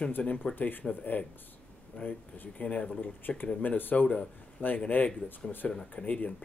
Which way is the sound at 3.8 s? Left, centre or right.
Left.